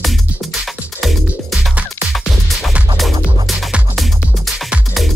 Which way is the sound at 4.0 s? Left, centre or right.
Centre.